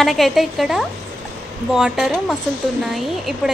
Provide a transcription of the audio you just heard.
మనకైతే ఇక్కడ వాటర్ మసులుతున్నాయి. ఇప్పుడు.